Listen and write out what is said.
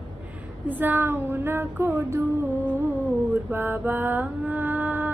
जाऊ नको दूर बाबा.